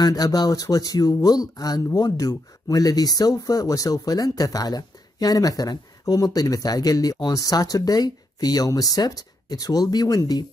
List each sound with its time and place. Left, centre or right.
0.0 s speech: left
7.3 s speech: left